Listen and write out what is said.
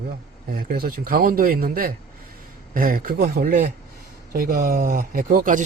예, 그래서 지금 강원도에 있는데, 예, 그건 원래 저희가, 예, 그것까지.